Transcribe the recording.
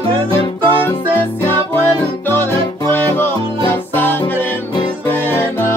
Desde entonces se ha vuelto de fuego la sangre en mis venas.